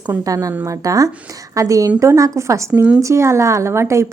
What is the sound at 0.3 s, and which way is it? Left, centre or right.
A woman's voice, right.